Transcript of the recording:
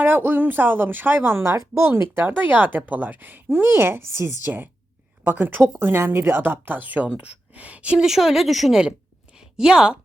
Uyum sağlamış hayvanlar bol miktarda yağ depolar. Niye sizce? Bakın çok önemli bir adaptasyondur. Şimdi şöyle düşünelim. Yağ.